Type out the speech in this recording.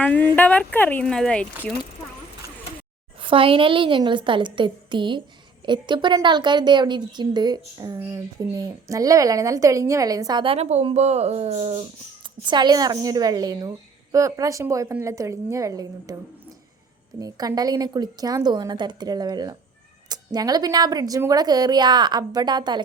കണ്ടവർക്കറിയുന്നതായിരിക്കും. Finally ഞങ്ങൾ സ്ഥലത്തെത്തി. എത്തിയപ്പോൾ രണ്ടാൾക്കാർ ഇതേ അവിടെ ഇരിക്കുന്നുണ്ട്. പിന്നെ നല്ല വെള്ളമാണ്, നല്ല തെളിഞ്ഞ വെള്ളമായിരുന്നു. സാധാരണ പോകുമ്പോൾ ചളി നിറഞ്ഞൊരു വെള്ളമായിരുന്നു. ഇപ്പോൾ പ്രാവശ്യം പോയപ്പോൾ നല്ല തെളിഞ്ഞ വെള്ളമായിരുന്നു കേട്ടോ. പിന്നെ കണ്ടാലിങ്ങനെ കുളിക്കാൻ തോന്നുന്ന തരത്തിലുള്ള വെള്ളം. ഞങ്ങൾ പിന്നെ ആ ബ്രിഡ്ജും കൂടെ കയറി അവിടെ ആ തല.